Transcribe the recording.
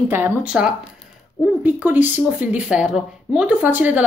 All'interno c'ha un piccolissimo fil di ferro, molto facile da